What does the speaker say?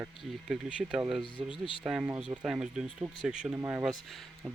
їх підключити, але завжди читаємо, звертаємось до інструкції. Якщо немає у вас.